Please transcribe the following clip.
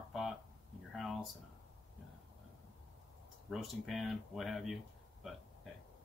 Pot in your house, in a roasting pan, what have you. But hey,